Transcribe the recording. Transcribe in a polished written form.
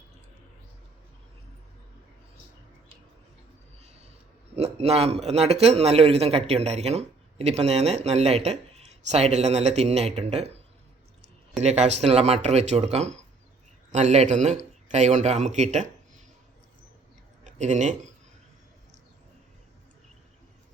നടുക്ക് നല്ലൊരുവിധം കട്ടിയുണ്ടായിരിക്കണം. ഇതിപ്പം ഞാൻ നല്ലതായിട്ട് സൈഡെല്ലാം നല്ല തിന്നായിട്ടുണ്ട്. ഇതിലേക്ക് ആവശ്യത്തിനുള്ള മട്ടർ വെച്ച് കൊടുക്കാം. നല്ലതായിട്ടൊന്ന് കൈ കൊണ്ട് അമുക്കിയിട്ട് ഇതിനെ.